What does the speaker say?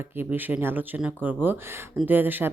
কি বিষয় নিয়ে আলোচনা করব। 2026।